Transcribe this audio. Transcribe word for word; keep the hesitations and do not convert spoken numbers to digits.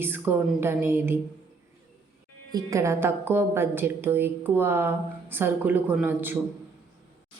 Discount అనేది. ఇక్కడ తక్కువ బడ్జెట్ తో ఎక్కువ సరుకులు కొనొచ్చు.